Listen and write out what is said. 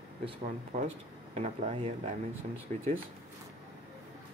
This one first and apply here dimension switches.